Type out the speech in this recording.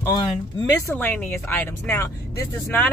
on miscellaneous items. Now, this does not